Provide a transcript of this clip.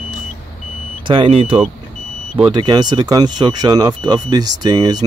Tighten it up. But you can see the construction of this thing is